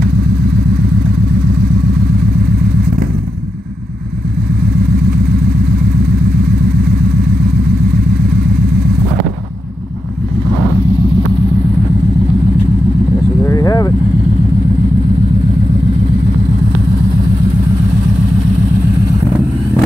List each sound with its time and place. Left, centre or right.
13.4 s vehicle: centre